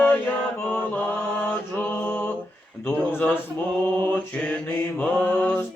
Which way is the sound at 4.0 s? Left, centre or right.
Left.